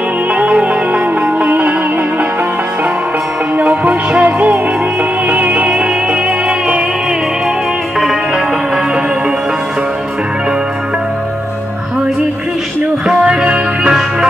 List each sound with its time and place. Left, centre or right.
0.3 s music: right
3.5 s music: right
13.2 s music: centre